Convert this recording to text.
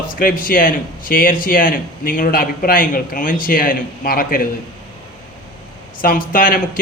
Subscribe ചെയ്യാനും share ചെയ്യാനും നിങ്ങളുടെ അഭിപ്രായങ്ങൾ കമൻറ്റ് ചെയ്യാനും മറക്കരുത്. സംസ്ഥാന മുഖ്യ.